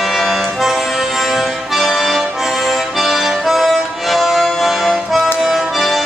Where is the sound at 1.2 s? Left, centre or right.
Centre.